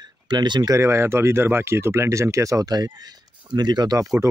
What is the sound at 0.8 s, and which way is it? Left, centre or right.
Speech, right.